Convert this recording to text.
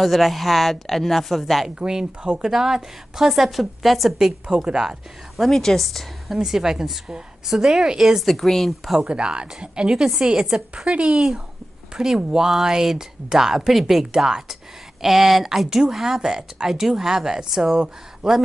That I had enough of that green polka dot. Plus that's a big polka dot. Let me see if I can scroll. So there is the green polka dot, and you can see it's a pretty wide dot, a pretty big dot. And I do have it. I do have it. So let me